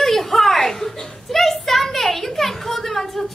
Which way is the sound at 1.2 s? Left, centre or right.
Centre.